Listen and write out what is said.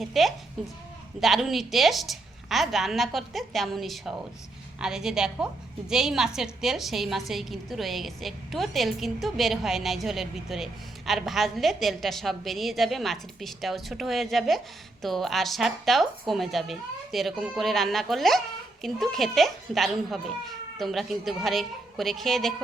খেতে দারুণই টেস্ট আর রান্না করতে তেমনই সহজ। আর এই যে দেখো, যেই মাছের তেল সেই মাছেই কিন্তু রয়ে গেছে, একটুও তেল কিন্তু বের হয় নাই ঝোলের ভিতরে। আর ভাজলে তেলটা সব বেরিয়ে যাবে, মাছের পিসটাও ছোট হয়ে যাবে, তো আর স্বাদটাও কমে যাবে। তো এরকম করে রান্না করলে কিন্তু খেতে দারুণ হবে। তোমরা কিন্তু ঘরে করে খেয়ে দেখো।